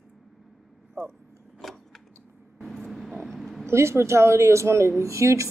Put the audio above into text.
Police brutality is one of the huge